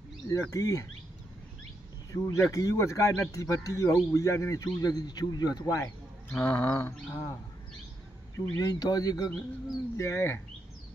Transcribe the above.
ये की सूरज की वो काय नत्थी फत्ती की भाऊ भैया ने सूरज की सूरज हतवाए। हाँ हाँ। हाँ, सूरज नहीं तो जी।